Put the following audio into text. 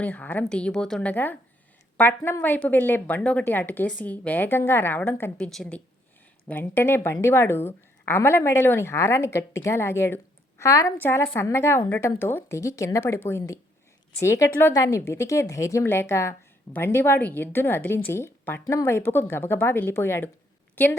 హారం తీయబోతుండగా పట్నం వైపు వెళ్లే బండొకటి అటుకేసి వేగంగా రావడం కనిపించింది. వెంటనే బండివాడు అమల మెడలోని హారాన్ని గట్టిగా లాగాడు. హారం చాలా సన్నగా ఉండటంతో తెగి కింద పడిపోయింది. చీకట్లో దాన్ని వెతికే ధైర్యం లేక బండివాడు ఎద్దును అదిలించి పట్నం వైపుకు గబగబా వెళ్ళిపోయాడు. కింద.